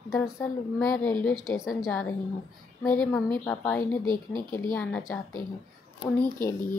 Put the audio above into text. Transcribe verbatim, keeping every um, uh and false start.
दरअसल मैं railway station जा रही हूँ। मेरे मम्मी पापा इन्हें देखने के लिए आना चाहते हैं, उन्हीं के लिए।